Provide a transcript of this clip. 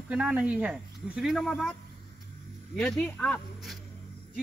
रुकना नहीं है। दूसरी नंबर बात, यदि आप।